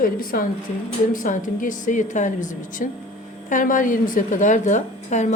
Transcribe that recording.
Böyle bir santim, yarım santim geçse yeterli bizim için. Fermuar yerimize kadar da fermuar.